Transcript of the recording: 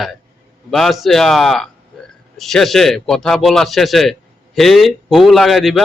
বাস শেষে কথা বলার শেষে হে হু লাগাই দিবা।